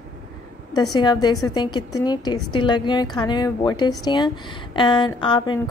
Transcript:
जैसे आप देख सकते हैं कितनी टेस्टी लग रही है, खाने में बहुत टेस्टी हैं। एंड आप इनको।